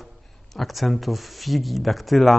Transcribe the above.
akcentów figi, daktyla.